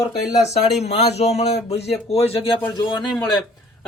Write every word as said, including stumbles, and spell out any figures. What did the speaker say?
કૈલાસ સાડી માં જોવા મળે, બીજે કોઈ જગ્યા પર જોવા નહીં મળે.